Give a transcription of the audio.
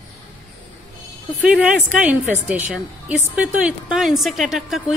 तो फिर है इसका इन्फेस्टेशन। इस पे तो इतना इंसेक्ट अटैक का कोई